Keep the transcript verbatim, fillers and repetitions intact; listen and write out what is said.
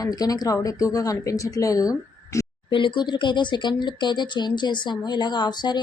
అందుకనే క్రౌడ్ ఎక్కువగా కనిపించట్లేదు. పెళ్లి కూతురికి అయితే సెకండ్ లుక్ అయితే చేంజ్ చేసాము. ఇలాగ హాఫ్ సారీ.